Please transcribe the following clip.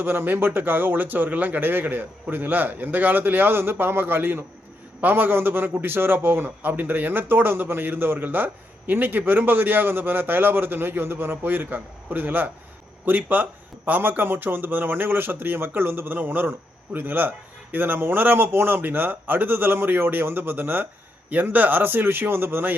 மேம்பாட்டுக்காக உழைச்சவர்கள்லாம் கிடையவே கிடையாது. புரியுதுங்களா? எந்த காலத்திலேயாவது வந்து பாமக அழியணும், பாமக வந்து பார்த்தீங்கன்னா குட்டி சோறாக போகணும் அப்படின்ற எண்ணத்தோடு வந்து பண்ண இருந்தவர்கள் தான் இன்னைக்கு பெரும்பகுதியாக வந்து பார்த்தீங்கன்னா தைலாபுரத்தை நோக்கி வந்து பார்த்தீங்கன்னா போயிருக்காங்க. புரியுதுங்களா? குறிப்பாக பாமக மற்றும் வந்து பார்த்தீங்கன்னா வன்னியகுல சத்திரிய மக்கள் வந்து பார்த்தீங்கன்னா உணரணும். புரியுதுங்களா? இதை நம்ம உணராமல் போனோம் அப்படின்னா அடுத்த தலைமுறையோடைய வந்து பார்த்தீங்கன்னா எந்த அரசியல் விஷயம் வந்து பார்த்தீங்கன்னா.